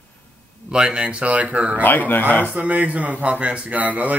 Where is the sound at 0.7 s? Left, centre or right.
Centre.